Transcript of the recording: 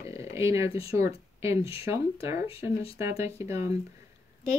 Een uit de soort Enchanters. En dan staat dat je dan...